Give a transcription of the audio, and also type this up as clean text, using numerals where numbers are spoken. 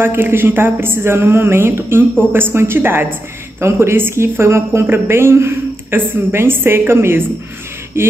Aquilo que a gente tava precisando no momento, em poucas quantidades. Então, por isso que foi uma compra bem, assim, bem seca mesmo. E